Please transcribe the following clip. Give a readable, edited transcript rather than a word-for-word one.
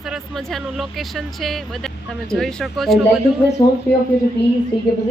સરસ મજાનું લોકેશન છે બધા, તમે જોઈ શકો છો I would like to બધું. Request all three of you to please take your position.